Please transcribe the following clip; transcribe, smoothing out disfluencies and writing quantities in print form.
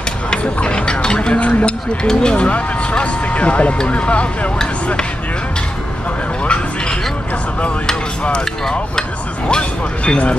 Ang laki ng bangs ni Kuya. Tried to trust the guy. Hindi pala Put him out there with the second unit. And what does he do? Gets another ill-advised foul, but this is worse for the Sinari.